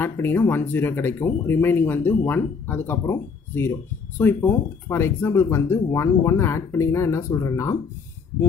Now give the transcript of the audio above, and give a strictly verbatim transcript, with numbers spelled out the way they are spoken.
Add பண்ணிங்கன்னா one zero கிடைக்கும். Remaining வந்து ஒன், அதுக்கப்புறம் ஜீரோ. ஸோ இப்போது ஃபார் எக்ஸாம்பிளுக்கு வந்து one one add பண்ணிங்கன்னா என்ன சொல்கிறேன்னா,